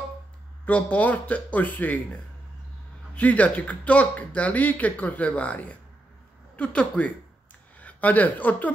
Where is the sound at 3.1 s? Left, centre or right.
Centre.